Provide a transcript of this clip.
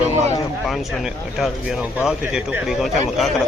માલ છે, 518 રૂપિયાનો ભાવ છે. જે ટુકડી ઘઉં છે, એમાં કાંકરા.